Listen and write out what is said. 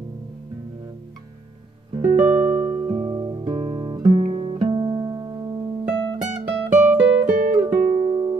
(no speech)